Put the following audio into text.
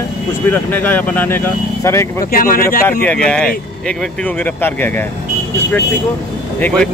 कुछ भी रखने का या बनाने का। सर, एक व्यक्ति को गिरफ्तार किया गया है। एक व्यक्ति को गिरफ्तार किया गया है। किस व्यक्ति को? एक।